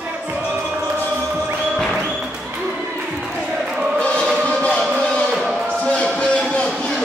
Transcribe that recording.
Eric Manuel, 70 quilos.